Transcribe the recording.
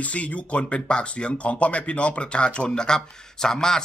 ซี่ยุคนเป็นปากเสียงของพ่อแม่พี่น้องประชาชนนะครับ สามารถ